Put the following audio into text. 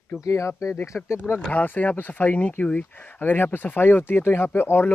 क्योंकि यहाँ पे देख सकते हैं पूरा घास है, यहाँ पे सफाई नहीं की हुई। अगर यहाँ पे सफाई होती है तो यहाँ पे और लोग।